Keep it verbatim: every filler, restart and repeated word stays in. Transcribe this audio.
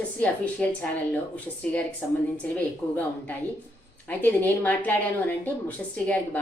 Ushasri official ఛానల్లో ఉషశ్రీ గారికి సంబంధించినవే ఎక్కువగా ఉంటాయి. అయితే ఇది నేను మాట్లాడాను అని అంటే ఉషశ్రీ గారికి.